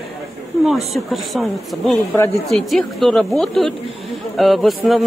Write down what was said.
Мася красавица. Будут брать детей тех, кто работают в основном.